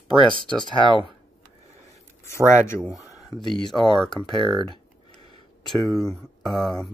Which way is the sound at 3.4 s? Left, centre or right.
Centre.